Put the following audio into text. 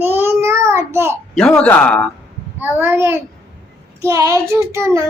ನೀನು ಹೊಡ್ದೆ. ಯಾವಾಗ? ಅವಾಗ ಕೇಳಿಸ್ತು.